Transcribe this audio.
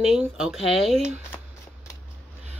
Okay.